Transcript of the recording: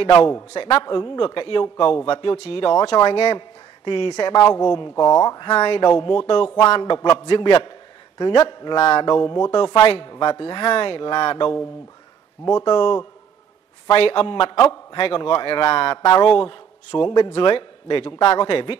Đầu sẽ đáp ứng được cái yêu cầu và tiêu chí đó cho anh em thì sẽ bao gồm có hai đầu motor khoan độc lập riêng biệt. Thứ nhất là đầu motor phay và thứ hai là đầu motor phay âm mặt ốc hay còn gọi là taro xuống bên dưới để chúng ta có thể vít.